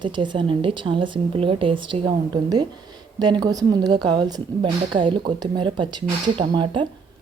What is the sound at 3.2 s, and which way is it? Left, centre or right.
Speech, centre.